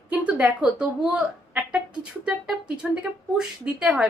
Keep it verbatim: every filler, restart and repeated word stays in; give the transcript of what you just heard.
কিন্তু দেখো, তবুও একটা কিছু তো একটা পিছন থেকে পুশ দিতে হয়।